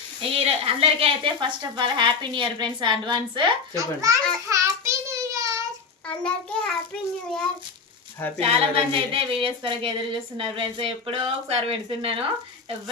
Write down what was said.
అందరికీ అయితే first of all happy new year friends, advance. చెప్పండి. Happy new year అందరికీ, happy new year. Happy. చాలా మంది అయితే వీడియోస్ కొరకు ఎదురు చూస్తున్నారు ఫ్రెండ్స్. ఎప్పుడో ఒకసారి పెడుతున్నాను.